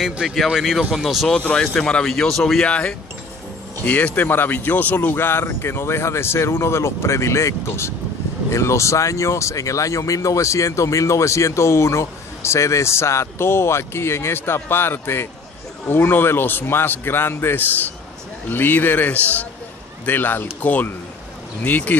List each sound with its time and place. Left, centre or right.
0.0 s a man's voice: centre; by 21.9 s left